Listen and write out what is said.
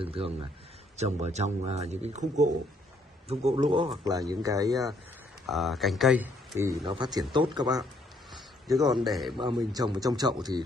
Thường thường là trồng vào trong những cái khúc gỗ lũa hoặc là những cái cành cây thì nó phát triển tốt các bạn. Chứ còn để mà mình trồng vào trong chậu thì